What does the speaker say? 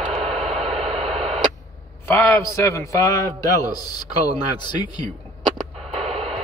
575 Dallas, calling that CQ.